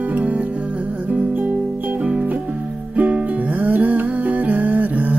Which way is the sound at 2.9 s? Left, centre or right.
Right.